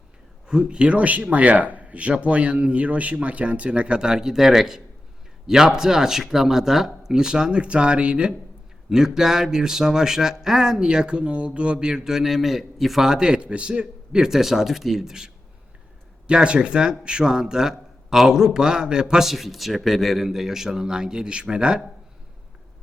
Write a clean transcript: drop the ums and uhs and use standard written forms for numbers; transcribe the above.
Hiroşima'ya, Japonya'nın Hiroşima kentine kadar giderek yaptığı açıklamada insanlık tarihinin nükleer bir savaşa en yakın olduğu bir dönemi ifade etmesi bir tesadüf değildir. Gerçekten şu anda Avrupa ve Pasifik cephelerinde yaşanılan gelişmeler